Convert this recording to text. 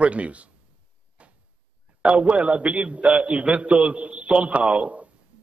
News? Well, I believe investors somehow